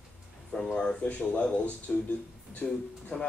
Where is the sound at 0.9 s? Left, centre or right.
Left.